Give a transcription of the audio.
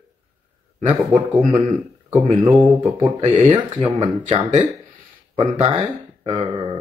ណា ព្រះពុទ្ធគុំមិនគុំមីណូ ព្រះពុទ្ធអីអីខ្ញុំមិនចាំទេ ប៉ុន្តែអឺ។